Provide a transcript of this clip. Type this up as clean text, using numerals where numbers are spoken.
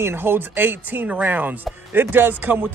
Holds 18 rounds. It does come with